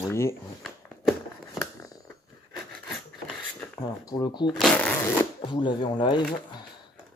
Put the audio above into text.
Vous voyez. Alors pour le coup, vous l'avez en live.